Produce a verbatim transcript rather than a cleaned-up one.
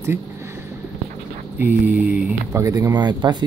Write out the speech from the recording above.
Y para que tenga más espacio.